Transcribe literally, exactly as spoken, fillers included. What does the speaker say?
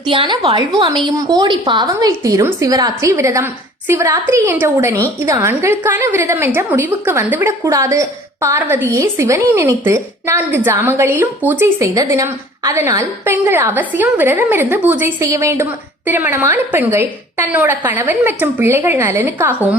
தியான வாழ்வு அமையும். கோடி பாவங்கள் தீரும் சிவராத்திரி விரதம். சிவராத்திரி என்ற உடனே இது ஆண்களுக்கான விரதம் என்ற முடிவுக்கு வந்துவிடக்கூடாது. பார்வதியே சிவனை நினைத்து நான்கு ஜாமங்களிலும் பூஜை செய்த தினம். அதனால் பெண்கள் அவசியம் விரதம் இருந்து பூஜை செய்ய வேண்டும். திருமணமான பெண்கள் தன்னோட கணவன் மற்றும் பிள்ளைகள் நலனுக்காகவும்.